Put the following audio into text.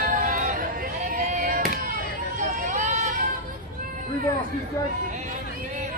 3 balls, 2 strikes.